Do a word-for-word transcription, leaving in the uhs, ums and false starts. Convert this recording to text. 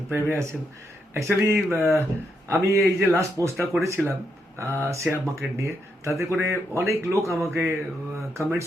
প্রেমে আছেন। অ্যাকচুয়ালি আমি এই যে লাস্ট পোস্টটা করেছিলাম শেয়ার মার্কেট নিয়ে, তাতে করে অনেক লোক আমাকে কমেন্টস।